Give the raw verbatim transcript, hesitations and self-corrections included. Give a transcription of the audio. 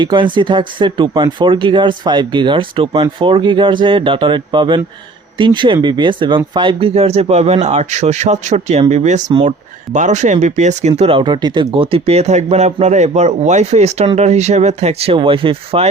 Frequency থাকছে two point four gigahertz, five gigahertz। Two point four গিগাহার্টজে data rate পাবেন তিনশো Mbps এবং five গিগাহার্টজে পাবেন আটশো সাতষট্টি এমবিপিএস। মোট বারোশো এমবিপিএস কিন্তু রাউটারটিতে গতি পেয়ে থাকবেন আপনারা। এবার ওয়াইফাই স্ট্যান্ডার্ড হিসেবে থাকছে ওয়াইফাই ফাইভ।